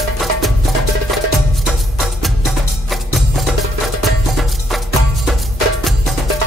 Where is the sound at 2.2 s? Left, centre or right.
Centre.